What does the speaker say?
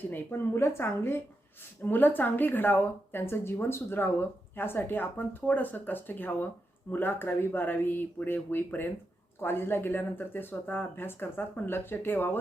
नाही, पण मुलं चांगली घडावं, त्यांचं जीवन सुधरावं ह्यासाठी आपण थोडंसं कष्ट घ्यावं. मुलं 11वी 12वी पुढे होईपर्यंत, कॉलेजला गेल्यानंतर ते स्वतः अभ्यास करतात, पण लक्ष ठेवावं.